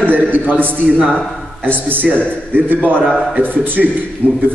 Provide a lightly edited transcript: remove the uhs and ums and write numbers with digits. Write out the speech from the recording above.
Händer i Palestina är speciellt. Det är inte bara ett förtryck mot.